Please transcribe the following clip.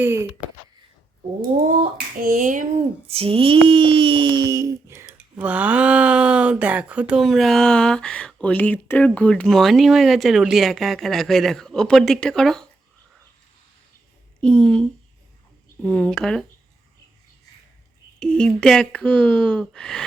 OMG, wow, দেখো তোমরা, অলি তোর গুড মর্নিং হয়ে গেছে। আর অলি একা একা দেখো, এই দেখো, ওপর দিকটা করো, ই করো, এই দেখো।